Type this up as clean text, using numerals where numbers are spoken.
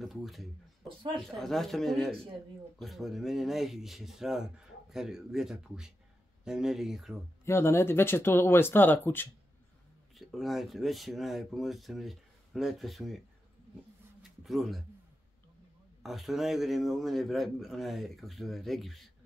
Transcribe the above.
Puštaju. Svašta A znaš šta mene, policija je bilo tu. Gospodine, mene je najviše strah kad vjetar puši, da mi ne digne krov. Ja da ne, već je to, ovo je stara kuća. Onaj, već, onaj, pomozite mi reći, letve su mi truhle. A što najgore mi u mene, onaj, kako se zove, regips.